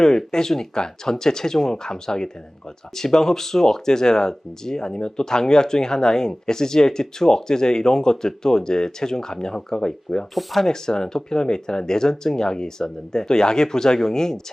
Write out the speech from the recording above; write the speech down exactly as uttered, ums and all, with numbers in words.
빼주니까 전체 체중을 감소하게 되는 거죠. 지방 흡수 억제제라든지 아니면 또 당뇨약 중에 하나인 에스지엘티 투 억제제 이런 것들도 이제 체중 감량 효과가 있고요. 토파맥스라는 토피라메이트라는 뇌전증 약이 있었는데 또 약의 부작용이